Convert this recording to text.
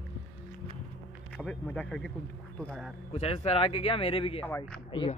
अबे मजाक करके कुछ तो था यार। कुछ ऐसे सर आके गया, मेरे भी गया। हाँ भाई।